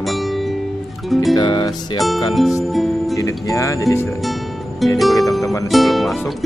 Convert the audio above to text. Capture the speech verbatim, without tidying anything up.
Kita siapkan unitnya. Jadi jadi bagi teman-teman sebelum masuk.